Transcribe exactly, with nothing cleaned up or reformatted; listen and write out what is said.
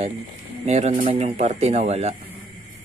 Meron naman yung parte na wala.